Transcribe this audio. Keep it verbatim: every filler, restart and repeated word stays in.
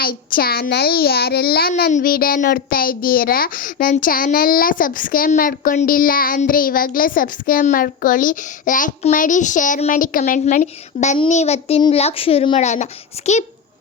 My channel. ಯಾರೆಲ್ಲ ನನ್ನ video ನೋಡ್ತಾ ಇದ್ದೀರಾ, ನನ್ನ ಚಾನಲ್ನ ಸಬ್ಸ್ಕ್ರೈಬ್ ಮಾಡ್ಕೊಂಡಿಲ್ಲ ಅಂದರೆ ಇವಾಗಲೇ ಸಬ್ಸ್ಕ್ರೈಬ್ ಮಾಡ್ಕೊಳ್ಳಿ. ಲೈಕ್ ಮಾಡಿ, ಶೇರ್ ಮಾಡಿ, ಕಮೆಂಟ್ ಮಾಡಿ. ಬನ್ನಿ, ಇವತ್ತಿನ ಬ್ಲಾಗ್ ಶುರು ಮಾಡೋಣ. ಸ್ಕಿಪ್.